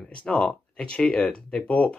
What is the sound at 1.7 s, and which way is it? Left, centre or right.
Speech, left.